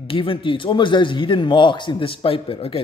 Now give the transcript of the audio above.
Given to you. It's almost those hidden marks in this paper. Okay.